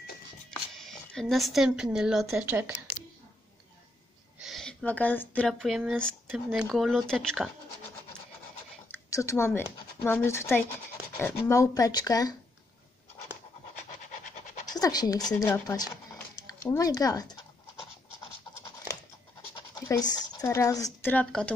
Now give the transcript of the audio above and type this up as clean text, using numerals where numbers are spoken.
Następny loteczek. Uwaga, drapujemy następnego loteczka. Co tu mamy? Mamy tutaj małpeczkę. Co tak się nie chce drapać? Oh my god. Jakaś stara zdrapka to.